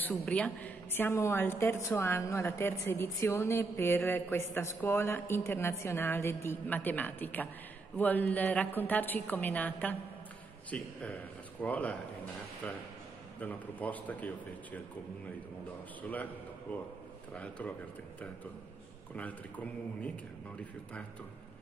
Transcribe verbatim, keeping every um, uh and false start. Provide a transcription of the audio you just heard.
Insubria. Siamo al terzo anno, alla terza edizione per questa scuola internazionale di matematica. Vuol raccontarci com'è nata? Sì, eh, la scuola è nata da una proposta che io feci al comune di Domodossola, dopo tra l'altro aver tentato con altri comuni che hanno rifiutato.